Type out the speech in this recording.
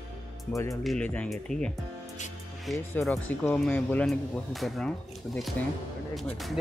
बहुत जल्दी ले जाएंगे, ठीक है। ओके सो रॉक्सी को मैं बुलाने की कोशिश कर रहा हूँ, तो देखते हैं। एक मिनट।